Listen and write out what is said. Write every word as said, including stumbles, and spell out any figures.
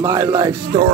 My life story.